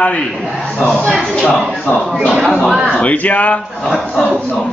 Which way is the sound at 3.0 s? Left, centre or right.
Left.